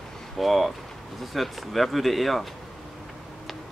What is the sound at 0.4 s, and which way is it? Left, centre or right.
Speech, centre.